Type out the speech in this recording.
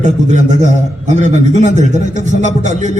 ಕುದುರೆ ಅಂದಾಗ, ಅಂದ್ರೆ ನಾನು ಇದನ್ನ ಅಂತ ಹೇಳ್ತಾರೆ, ಯಾಕಂದ್ರೆ ಸಣ್ಣ ಪುಟ್ಟ ಅಲ್ಲಿ ಅಲ್ಲಿ.